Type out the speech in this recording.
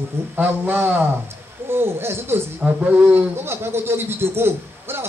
Jòkó. Allah. Ó ẹ̀ sí tòsí. Àgbọ́yé. Ó mà pẹ́ kó tó rí ibi jòkó. Ó làwọn.